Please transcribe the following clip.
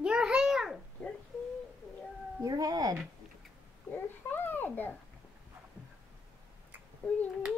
Your hair. Your hair. Your head. Your head.